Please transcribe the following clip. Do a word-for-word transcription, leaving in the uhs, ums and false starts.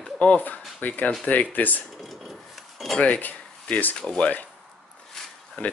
Off, we can take this brake disc away. And it